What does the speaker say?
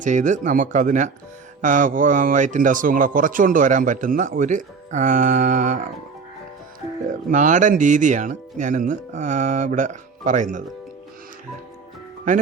ചെയ്ത് നമുക്കതിനെ വയറ്റിൻ്റെ അസുഖങ്ങളെ കുറച്ചുകൊണ്ട് വരാൻ പറ്റുന്ന ഒരു നാടൻ രീതിയാണ് ഞാനിന്ന് ഇവിടെ പറയുന്നത്. അതിന്.